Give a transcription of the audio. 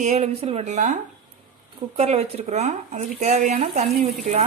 7 whistle விடலாம். குக்கரில் வச்சுருக்குறோம். அதுக்கு தேவையான தண்ணி ஊற்றிக்கலாம்.